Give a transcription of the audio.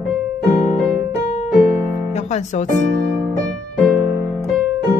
要换手指。